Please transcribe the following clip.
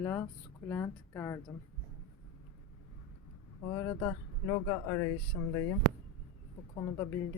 Succulent Garden. Bu arada logo arayışındayım. Bu konuda bilgi